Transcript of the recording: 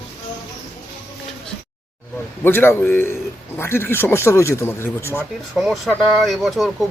বলছিলাম, মাটির কি সমস্যা রয়েছে তোমাদের এবছর? মাটির সমস্যাটা এবছর খুব।